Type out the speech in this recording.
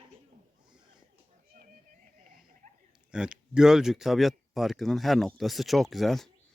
Evet, Gölcük Tabiat Parkı'nın her noktası çok güzel.